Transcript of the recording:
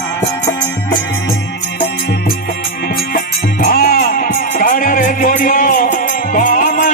हाँ, कड़ रे जोड़ियो काम।